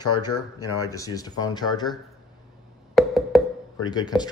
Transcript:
Charger, you know, I just used a phone charger. Pretty good construction.